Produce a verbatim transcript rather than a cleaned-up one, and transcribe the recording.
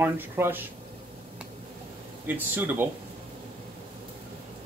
Orange Crush. It's suitable.